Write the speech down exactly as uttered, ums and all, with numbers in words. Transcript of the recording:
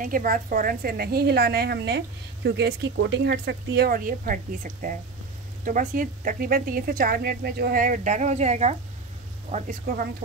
के बाद फ़ौरन से नहीं हिलाना है हमने, क्योंकि इसकी कोटिंग हट सकती है और ये फट भी सकता है। तो बस ये तकरीबन तीन से चार मिनट में जो है डन हो जाएगा। और इसको हम।